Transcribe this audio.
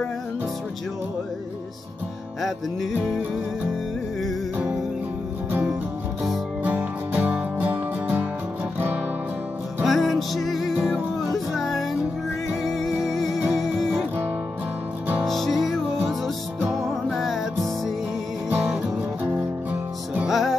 Parents rejoiced at the news. But when she was angry, she was a storm at sea. So I